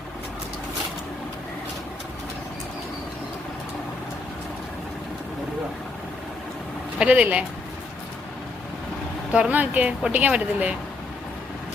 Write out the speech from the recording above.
പറ്റത്തില്ലേ? തുറന്നു നോക്കിയേ, പൊട്ടിക്കാൻ പറ്റത്തില്ലേ?